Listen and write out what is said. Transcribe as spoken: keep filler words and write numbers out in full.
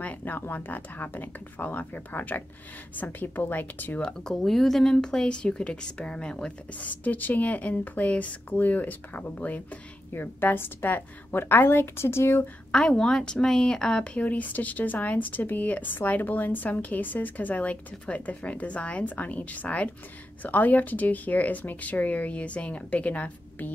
Might not want that to happen. It could fall off your project. Some people like to glue them in place. You could experiment with stitching it in place. Glue is probably your best bet. What I like to do, I want my uh, peyote stitch designs to be slidable in some cases because I like to put different designs on each side. So all you have to do here is make sure you're using big enough beads.